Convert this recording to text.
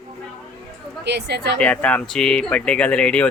ते आता आमची birthday girl ready.